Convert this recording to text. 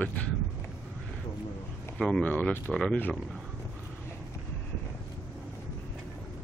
რომეო, რესტორანი რომეო.